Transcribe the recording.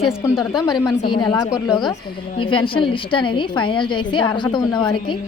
చేసుకున్న తర్వాత మరి మనకి ఈ నెలాఖరులోగా ఈ పెన్షన్ లిస్ట్ అనేది ఫైనల్ చేసి అర్హత ఉన్న వారికి.